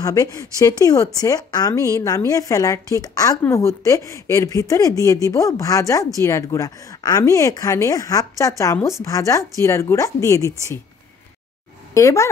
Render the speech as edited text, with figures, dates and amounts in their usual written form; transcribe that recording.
হবে, সেটি হচ্ছে আমি নামিয়ে ফেলার ঠিক আগ মুহূর্তে এর ভিতরে দিয়ে দিব ভাজা জিরার গুঁড়া। আমি এখানে হাফ চা চামচ ভাজা জিরার গুঁড়া দিয়ে দিচ্ছি। এবার